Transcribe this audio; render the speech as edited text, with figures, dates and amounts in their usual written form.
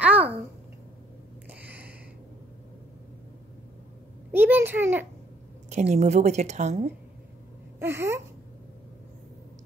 Oh. We've been trying to... Can you move it with your tongue? Uh-huh.